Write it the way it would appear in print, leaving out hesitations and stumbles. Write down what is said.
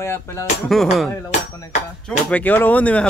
Voy a pelar el rumbo, ahí la voy a conectar. Yo pequé lo uno y me